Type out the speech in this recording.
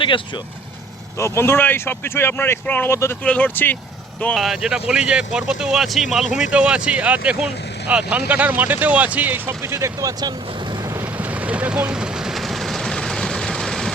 থেকে এসছো? তো বন্ধুরা, এই সব কিছুই আপনার এক্সপ্লোর অনবদ্যতে তুলে ধরছি। তো যেটা বলি যে পর্বতেও আছি, মালভূমিতেও আছি, আর দেখুন ধান কাটার মাঠেতেও আছি। এই সব কিছু দেখতে পাচ্ছেন। এই দেখুন।